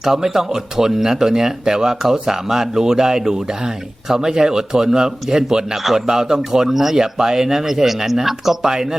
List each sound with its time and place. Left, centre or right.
0.0 s speech: centre
5.7 s speech: centre
6.7 s speech: centre
6.9 s speech: right
8.6 s speech: right